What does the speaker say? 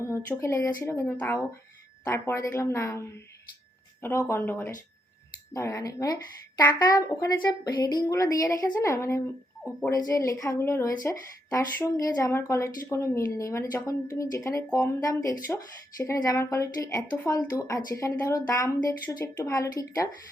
চোখে লেগেছিলো, কিন্তু তাও তারপরে দেখলাম না, ওটাও গন্ডগোলের, দরকার নেই। মানে টাকা ওখানে যে হেডিংগুলো দিয়ে রেখেছে না, মানে ওপরে যে লেখাগুলো রয়েছে তার সঙ্গে জামার কোয়ালিটির কোনো মিল নেই। মানে যখন তুমি যেখানে কম দাম দেখছো সেখানে জামার কোয়ালিটি এত ফালতু, আর যেখানে ধরো দাম দেখছো যে একটু ভালো ঠিকঠাক,